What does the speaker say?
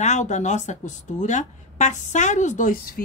Da nossa costura, passar os dois fios.